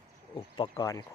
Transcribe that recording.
อุปกรณ์